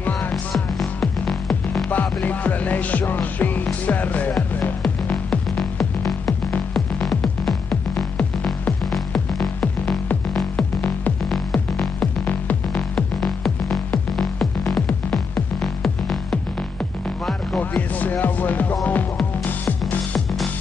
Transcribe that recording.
Max, Public Relation BXR. Marco PSA, welcome.